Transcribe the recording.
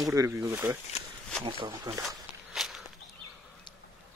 കൂടി ഒരു വ്യൂ കിട്ടുമേ. നോക്കാം, നോക്കണ്ട.